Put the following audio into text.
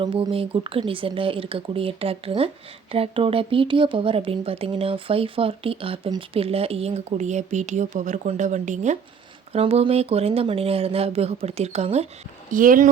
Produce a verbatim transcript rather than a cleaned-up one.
ரொம்பவுமே குட் கண்டிஷனில் இருக்கக்கூடிய டிராக்டருங்க. டிராக்டரோட பிடிஓ பவர் அப்படின்னு பார்த்தீங்கன்னா five forty RPM ஸ்பீடில் இயங்கக்கூடிய பிடிஓ பவர் கொண்ட வண்டிங்க. ரொம்பவுமே குறைந்த மணி நேரம் தான் உபயோகப்படுத்தியிருக்காங்க. ஏழ்நூறு.